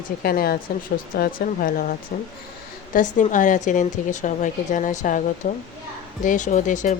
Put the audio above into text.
যেখানে আছেন সুস্থ আছেন, ভালো আছেন। তাসনিম আরা চ্যানেল থেকে সবাইকে জানাই স্বাগত। দেশ ও দেশের।